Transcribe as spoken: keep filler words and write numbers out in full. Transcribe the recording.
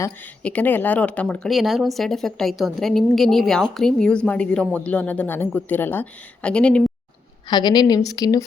ಏಕೆಂದರೆ ಎಲ್ಲರೂ ಅರ್ಥ ಮಾಡ್ಕೊಳ್ಳಿ, ಏನಾದರೂ ಒಂದು ಸೈಡ್ ಎಫೆಕ್ಟ್ ಆಯಿತು ಅಂದರೆ ನಿಮಗೆ ನೀವು ಯಾವ ಕ್ರೀಮ್ ಯೂಸ್ ಮಾಡಿದ್ದೀರೋ ಮೊದಲು ಅನ್ನೋದು ನನಗೆ ಗೊತ್ತಿರಲ್ಲ. ಹಾಗೆಯೇ ನಿಮ್ಮ ಹಾಗೆಯೇ ನಿಮ್ಮ ಸ್ಕಿನ್ನು.